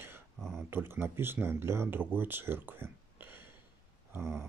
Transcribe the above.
только написанная для другой церкви.